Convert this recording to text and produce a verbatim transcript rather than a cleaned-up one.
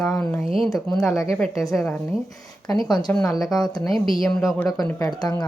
ఉన్నాయి. ఇంతకుముందు అలాగే పెట్టేసేదాన్ని, కానీ కొంచెం నల్లగా అవుతున్నాయి. బియ్యంలో కూడా కొన్ని పెడతాం.